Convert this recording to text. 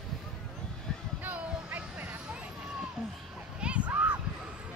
No, I quit after my.